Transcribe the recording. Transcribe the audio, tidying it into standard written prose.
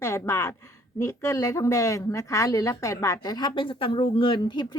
8 บาท นิกเกิลและทองแดงนะคะเหรียญละ 8 บาท แต่ถ้าเป็นสตังค์รูเงินที่